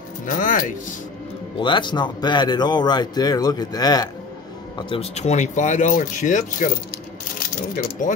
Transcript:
Nice. Well, that's not bad at all right there. Look at that. Got those $25 chips. Got a bunch.